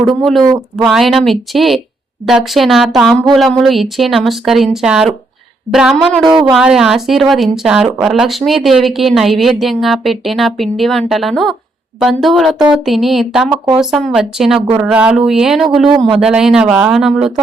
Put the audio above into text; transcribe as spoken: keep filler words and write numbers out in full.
కుడుములు వాయనమిచ్చి దక్షిణ తాంబూలములు ఇచ్చి నమస్కరించారు. బ్రాహ్మణుడు వారి ఆశీర్వదించారు. వరలక్ష్మీదేవికి నైవేద్యంగా పెట్టిన పిండి వంటలను బంధువులతో తిని తమ కోసం వచ్చిన గుర్రాలు, ఏనుగులు మొదలైన వాహనములతో.